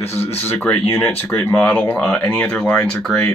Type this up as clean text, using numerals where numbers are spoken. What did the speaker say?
This is a great unit. It's a great model. Any of their lines are great.